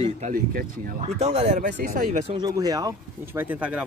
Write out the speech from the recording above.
Tá ali, quietinha lá. Então, galera, vai ser isso aí. Vai ser um jogo real. A gente vai tentar gravar.